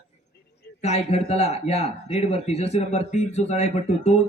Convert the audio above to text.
काय घडतला या रेड वरती? जर्सी नंबर 3 चो चढाईपट्टू 2.